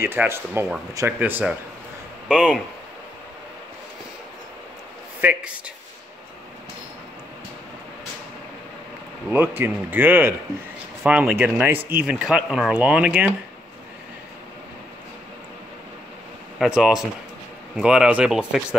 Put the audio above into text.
Attach the mower, but check this out. Boom. Fixed. Looking good. Finally get a nice even cut on our lawn again. That's awesome. I'm glad I was able to fix that.